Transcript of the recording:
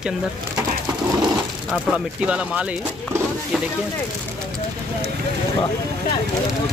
के अंदर। हाँ, थोड़ा मिट्टी वाला माल है ये देखिए। वाह।